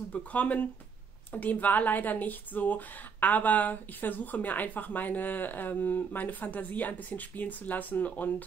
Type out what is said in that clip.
Bekommen. Dem war leider nicht so, aber ich versuche mir einfach meine Fantasie ein bisschen spielen zu lassen und